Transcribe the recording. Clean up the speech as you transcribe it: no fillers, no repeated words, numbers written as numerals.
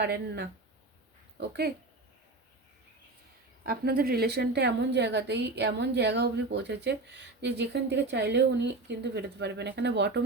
পারেন না। ওকে, আপনাদের রিলেশনটা এমন জায়গা অবধি পৌঁছেছে যে যেখান থেকে চাইলেও উনি কিন্তু বেরোতে পারবেন। এখানে বটম।